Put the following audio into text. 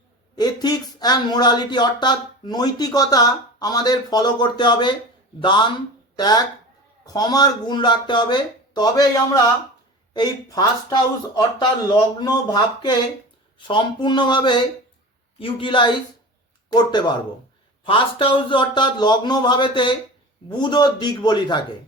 Ethics and morality অর্থাৎ নৈতিকতা আমাদের ফলো করতে হবে, দান, ত্যাগ, ক্ষমার গুণ রাখতে হবে, তবেই আমরা এই ফার্স্ট হাউস অর্থাৎ লগ্ন ভাবকে সম্পূর্ণভাবে ইউটিলাইজ করতে পারবো। ফার্স্ট হাউস অর্থাৎ লগ্ন ভাবেতে বুধ ও দিকবলি থাকে।